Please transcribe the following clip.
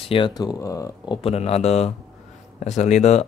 Here to open another. There's a little